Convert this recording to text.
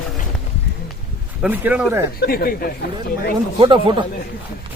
ಬನ್ನಿ ಕಿರಣ್ ಅವರೇ, ಒಂದು ಫೋಟೋ ಫೋಟೋ.